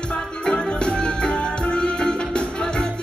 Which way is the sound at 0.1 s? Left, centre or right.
Left.